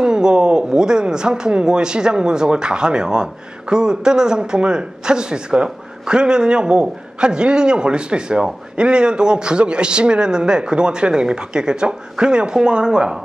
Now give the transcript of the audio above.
거, 모든 상품군 시장 분석을 다 하면 그 뜨는 상품을 찾을 수 있을까요? 그러면은요, 뭐 한 1, 2년 걸릴 수도 있어요. 1, 2년 동안 분석 열심히 했는데 그동안 트렌드가 이미 바뀌었겠죠? 그럼 그냥 폭망하는 거야.